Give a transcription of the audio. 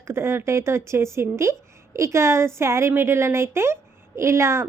అయితే వచ్చేసింది. ఇక శారీ మిడిల్ అయితే ఇలా.